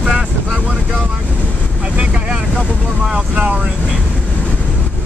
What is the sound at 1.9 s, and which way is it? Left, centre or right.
Vehicle, right.